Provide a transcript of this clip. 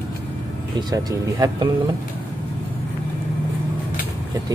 Bisa dilihat teman-teman. Jadi